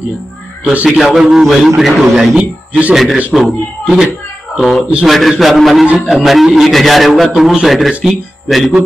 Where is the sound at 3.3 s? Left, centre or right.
Centre.